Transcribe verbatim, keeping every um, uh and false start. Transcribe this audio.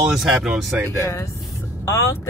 All this happened on the same day. Yes. All